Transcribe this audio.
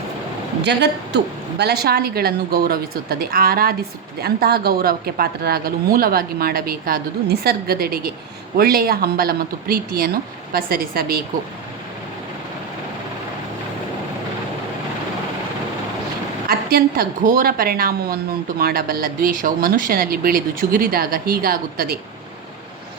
ಜಗತ್ತು ಬಲಶಾಲಿಗಳನ್ನು ಗೌರವಿಸುತ್ತದೆ, ಆರಾಧಿಸುತ್ತದೆ. ಅಂತಹ ಗೌರವಕ್ಕೆ ಪಾತ್ರರಾಗಲು ಮೂಲವಾಗಿ ಮಾಡಬೇಕಾದುದು ನಿಸರ್ಗದೆಡೆಗೆ ಒಳ್ಳೆಯ ಹಂಬಲ ಮತ್ತು ಪ್ರೀತಿಯನ್ನು ಪಸರಿಸಬೇಕು. ಅತ್ಯಂತ ಘೋರ ಪರಿಣಾಮವನ್ನುಂಟು ಮಾಡಬಲ್ಲ ದ್ವೇಷವು ಮನುಷ್ಯನಲ್ಲಿ ಬೆಳೆದು ಚಿಗುರಿದಾಗ ಹೀಗಾಗುತ್ತದೆ.